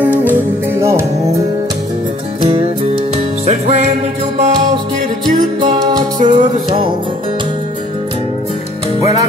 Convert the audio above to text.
Wouldn't be long. Since when did your boss get a jukebox of his own? When I